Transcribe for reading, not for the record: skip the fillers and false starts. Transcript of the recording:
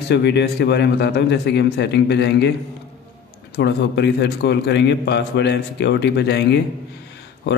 तो वीडियो इसके बारे में बताता हूँ। जैसे कि हम सेटिंग पे जाएंगे, थोड़ा सा ऊपर की साइड स्क्रॉल करेंगे, password and security पे जाएंगे और।